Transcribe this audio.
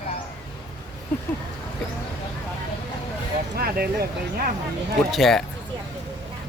ออกมาได้เลิกได้งามดีให้ กุดแฉะ